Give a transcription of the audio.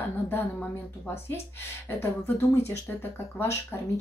На данный момент у вас есть, это вы думаете, что это как ваш кармический.